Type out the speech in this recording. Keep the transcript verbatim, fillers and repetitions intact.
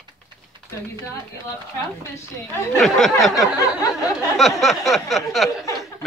So you thought you loved trout fishing.